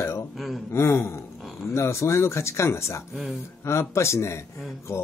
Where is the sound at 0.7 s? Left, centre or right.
Left.